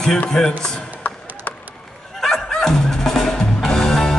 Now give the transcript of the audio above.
You kids.